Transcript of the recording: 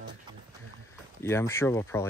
Yeah, I'm sure we'll probably